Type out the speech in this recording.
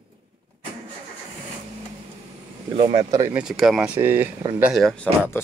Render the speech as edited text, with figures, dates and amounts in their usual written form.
Kilometer ini juga masih rendah ya, 100.